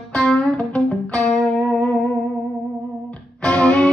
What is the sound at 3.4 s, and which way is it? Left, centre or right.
Music, centre.